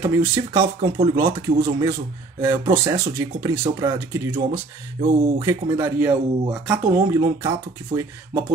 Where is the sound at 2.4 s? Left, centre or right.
Centre.